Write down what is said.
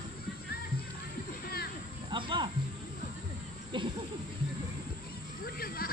Apa?